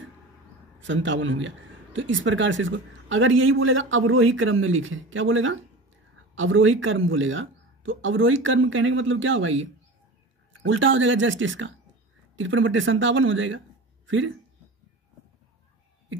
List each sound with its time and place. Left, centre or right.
0.7 s a man's voice: right